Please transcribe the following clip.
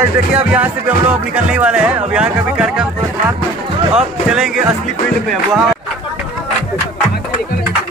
देखिए अब यहाँ से भी हम लोग निकलने ही वाले हैं। अब यहाँ का भी कार्यक्रम थोड़ा समाप्त, अब चलेंगे असली फील्ड पे। अब वहाँ।